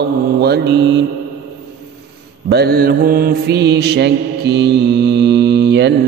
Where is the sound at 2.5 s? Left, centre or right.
Right.